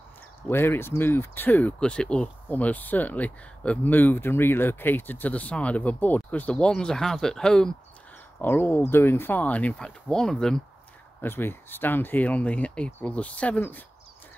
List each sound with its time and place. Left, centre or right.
0.4 s speech: centre